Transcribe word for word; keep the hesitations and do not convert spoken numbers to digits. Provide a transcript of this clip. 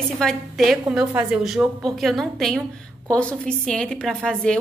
Se vai ter como eu fazer o jogo, porque eu não tenho cor suficiente pra fazer.